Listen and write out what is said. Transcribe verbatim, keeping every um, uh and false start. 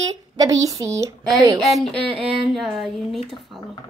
The B C. And and, and uh, you need to follow.